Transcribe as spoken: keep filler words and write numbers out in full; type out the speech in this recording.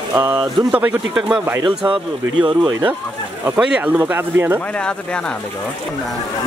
जुन तपाईँको टिकटकमा भाइरल छ भिडियोहरू होइन, कहिले हाल्नुभएको? आज बिहान? मैले आज बिहान हालेको हो।